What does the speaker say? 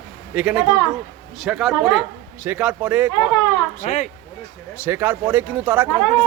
এখানে কিন্তু শেখার পরে কিন্তু তারা কম্পিটিশন।